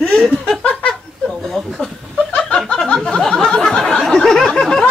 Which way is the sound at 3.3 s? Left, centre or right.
Left.